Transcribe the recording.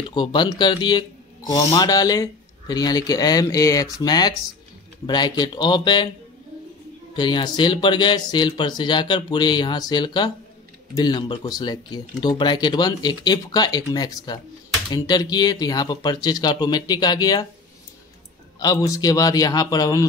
को बंद कर दिए, कॉमा डाले, फिर यहाँ लिखे MAX max bracket open, फिर यहाँ सेल पर गए, सेल पर से जाकर पूरे यहाँ सेल का बिल नंबर को सिलेक्ट किए, दो ब्रैकेट बंद, एक इफ का एक मैक्स का, इंटर किए तो यहाँ पर परचेज का ऑटोमेटिक आ गया। अब उसके बाद यहाँ पर अब हम।